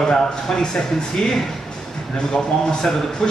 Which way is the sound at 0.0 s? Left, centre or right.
Centre.